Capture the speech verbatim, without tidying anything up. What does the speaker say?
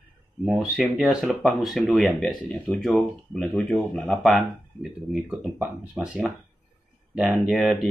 Musim dia selepas musim durian biasanya, tujuh, bulan tujuh, bulan lapan, gitu, mengikut tempat masing-masing lah. Dan dia di